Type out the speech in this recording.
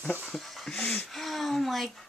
Oh my.